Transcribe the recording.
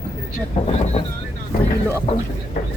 At mahilo ako.